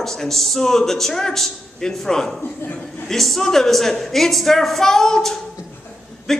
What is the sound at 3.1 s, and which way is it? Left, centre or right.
A woman's voice, centre.